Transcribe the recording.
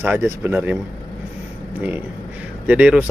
Aja sebenarnya mah. Nih. Jadi rusak.